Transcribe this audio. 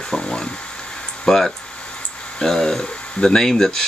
Different one. But the name that's